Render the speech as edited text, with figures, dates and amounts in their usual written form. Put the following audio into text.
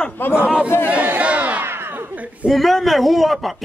Umeme huu hapa.